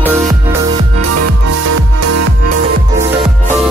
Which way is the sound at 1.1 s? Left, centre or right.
Right.